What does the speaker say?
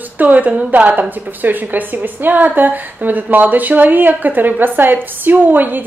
Что это? Ну да, там типа все очень красиво снято, там этот молодой человек, который бросает все, едет.